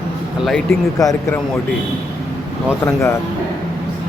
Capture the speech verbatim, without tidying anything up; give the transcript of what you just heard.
Lighting కార్యక్రమం ఒకటి నూతనంగా.